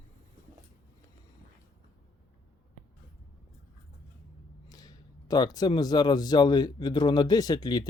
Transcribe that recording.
Так, це ми зараз взяли відро на 10 літрів.